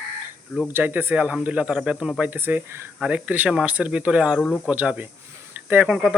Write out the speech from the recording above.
লোক যাইতেছে, আলহামদুলিল্লাহ তারা বেতনও পাইতেছে। আর 31শে মার্চের ভিতরে আরও লোকও যাবে। তো এখন কথা।